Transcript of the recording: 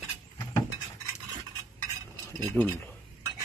Idol.